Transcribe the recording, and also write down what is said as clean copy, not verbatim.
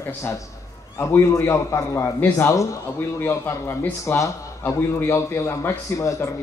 Fracassat. Avui l'Oriol parla més alt, avui l'Oriol parla més clar, avui l'Oriol té la màxima determinació.